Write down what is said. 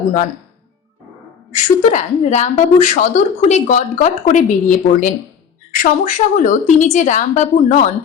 নন। সুতরাং রামবাবু সদর খুলে গটগট করে বেরিয়ে পড়লেন। সমস্যা হলো তিনি যে রামবাবু নন।